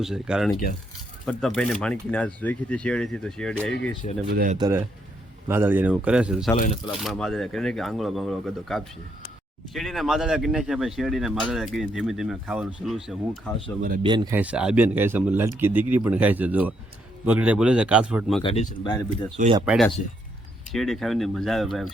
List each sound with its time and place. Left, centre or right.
0.0 s speech: centre
0.5 s speech: left
1.2 s speech: centre
4.3 s speech: right
4.5 s speech: centre
14.0 s speech: centre
18.4 s speech: left
19.5 s speech: centre